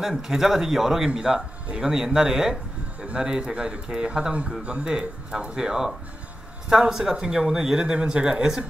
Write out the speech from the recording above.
계좌가 되게 여러 개입니다. 예, 이거는 옛날에 제가 이렇게 하던 그건데, 자 보세요. 스타로스 같은 경우는 예를 들면 제가